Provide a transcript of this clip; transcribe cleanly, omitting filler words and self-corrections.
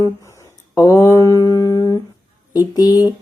ॐ इति।